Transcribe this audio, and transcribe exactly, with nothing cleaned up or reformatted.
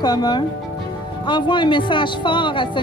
Commun envoie un message fort à ce